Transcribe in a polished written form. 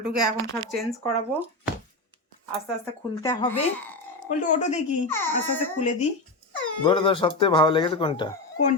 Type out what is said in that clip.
ওটুকে এখন সব চেঞ্জ করাবো, আস্তে আস্তে খুলতে হবে। বলটু ওটো দেখি, আস্তে আস্তে খুলে দিই। বলো, তোর সবথেকে ভালো লেগেছে কোনটা? কোনটা?